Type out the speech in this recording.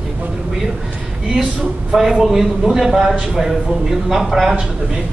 Que contribuíram, e isso vai evoluindo no debate, vai evoluindo na prática também.